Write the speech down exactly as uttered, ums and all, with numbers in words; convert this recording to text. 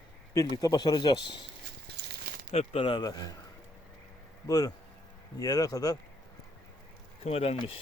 Birlikte başaracağız. Hep beraber. Buyurun. Yere kadar kümelenmiş.